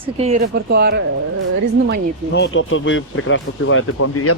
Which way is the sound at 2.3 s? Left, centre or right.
Left.